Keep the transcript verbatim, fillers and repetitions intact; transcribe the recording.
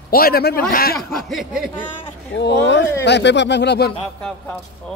โอ้ยแต่มันเป็นพระ โอ้ยไปไปไปไปคุณเราเพื่อน ครับครับครับ